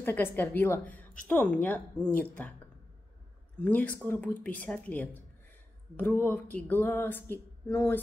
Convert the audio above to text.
Так оскорбила, что у меня не так. Мне скоро будет 50 лет. Бровки, глазки, носик.